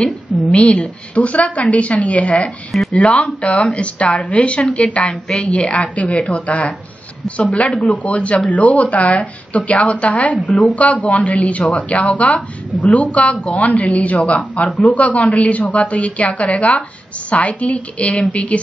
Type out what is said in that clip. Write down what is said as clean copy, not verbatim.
मील। दूसरा कंडीशन ये है, long term starvation के टाइम पे ये एक्टिवेट होता है। So blood glucose जब लो होता है तो क्या होता है, ग्लूकागॉन रिलीज होगा। क्या होगा, ग्लूकागॉन रिलीज होगा। और ग्लूकागॉन रिलीज होगा तो ये क्या करेगा, साइक्लिक एएमपी की।